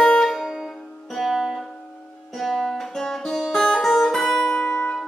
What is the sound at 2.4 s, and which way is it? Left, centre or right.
Music, centre.